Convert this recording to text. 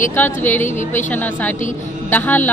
एकाच वेळी विपश्यनासाठी 10 लाख.